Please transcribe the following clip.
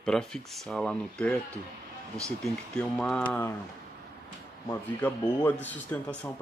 Para fixar lá no teto, você tem que ter uma viga boa de sustentação.